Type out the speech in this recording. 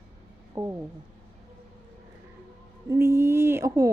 โอ้ นี่ โอ้โห